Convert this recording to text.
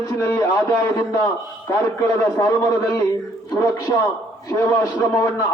ನಲ್ಲಿ ಆದಾಯದಿಂದ ಕಾರ್ಕಳದ ಸಾಲ್ಮರದಲ್ಲಿ ಸುರಕ್ಷಾ ಸೇವಾಶ್ರಮವನ್ನು.